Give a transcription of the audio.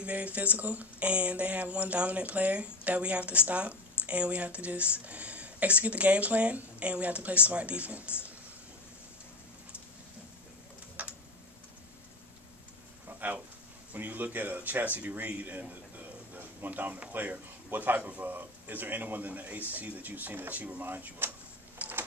Very physical, and they have one dominant player that we have to stop, and we have to just execute the game plan, and we have to play smart defense. Out. When you look at Chasity Reed and the one dominant player, what type of, is there anyone in the ACC that you've seen that she reminds you of?